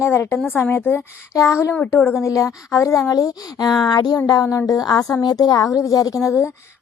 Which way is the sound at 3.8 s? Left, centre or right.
Left.